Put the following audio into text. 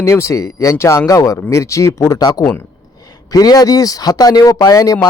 नेवसे यांच्या अंगावर मिरची पूड टाकून फिर्यादीस हाताने व पायाने.